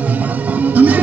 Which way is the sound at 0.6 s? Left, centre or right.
Right.